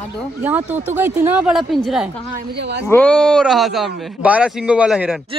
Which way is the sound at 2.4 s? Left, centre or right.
Right.